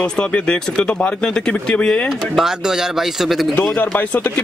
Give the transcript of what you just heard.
दोस्तों आप ये देख सकते हो। तो बाहर कितने तक की बिकती है भैया ये? बाहर 2000-2200 रुपये तक। 2000-2200 तक की।